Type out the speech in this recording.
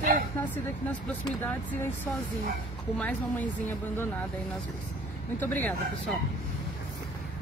Nascido aqui nas proximidades e vem sozinho, com mais uma mãezinha abandonada aí nas ruas. Muito obrigada, pessoal.